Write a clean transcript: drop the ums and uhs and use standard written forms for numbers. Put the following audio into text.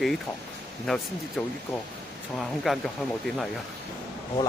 堂，然後先至做呢個創客空間嘅開幕典禮啊。好。